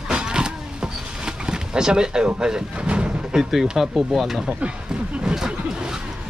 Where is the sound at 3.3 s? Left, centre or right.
Centre.